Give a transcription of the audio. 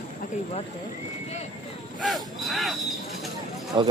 Oke.